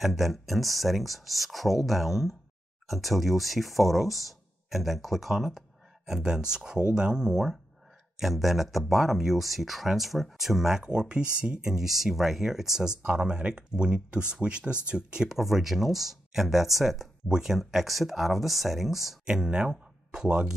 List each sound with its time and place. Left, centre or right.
0.0 s speech: centre
11.7 s speech: centre
15.3 s speech: centre